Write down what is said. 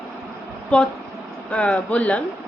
পথ বললাম।